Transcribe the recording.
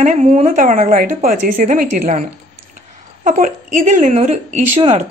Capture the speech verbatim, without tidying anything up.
അങ്ങനെ മൂന്ന് തവണകളായിട്ട് പർച്ചേസ് ചെയ്ത മെറ്റീരിയലാണ്. അപ്പോൾ ഇതിൽ നിന്നൊരു ഇഷ്യൂ നടത്തും.